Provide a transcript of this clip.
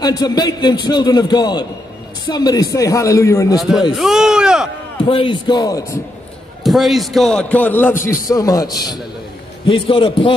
And to make them children of God. Somebody say hallelujah in this place. Hallelujah. Praise God. Praise God. God loves you so much. He's got a